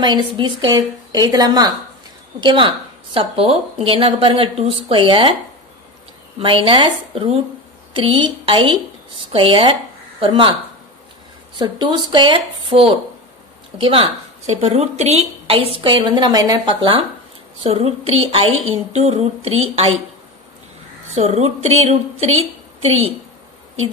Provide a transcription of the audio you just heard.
Minus b square எழுதலாமா? ஓகேவா? சப்போ இங்க என்ன ஆகு பாருங்க, 2 square minus root 3i square வருமா? So 2 square 4. ஓகேவா? ஸோ இப்போ root 3 ஐ ஸ்கொயர் வந்து நம்ம என்ன பார்க்கலாம். So root 3 i into root 3 i. So root 3 root 3 3.